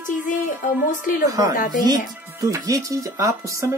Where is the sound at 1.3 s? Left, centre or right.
Right.